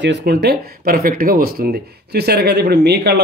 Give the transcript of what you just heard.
చేసుకుంటే పర్ఫెక్ట్గా వస్తుంది. చూసారు కదా, ఇప్పుడు మీ కళ్ళ.